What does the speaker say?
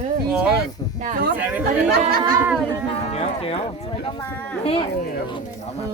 โอ้ย สวัสดีค่ะ แจ๋วแจ๋ว นี่